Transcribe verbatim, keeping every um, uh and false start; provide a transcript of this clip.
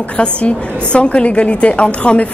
Démocratie sans que l'égalité entre hommes et